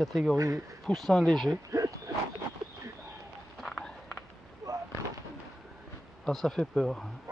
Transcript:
Catégorie poussin léger. Ah, ça fait peur.